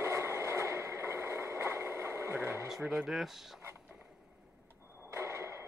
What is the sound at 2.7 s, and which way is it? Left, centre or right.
Speech, centre.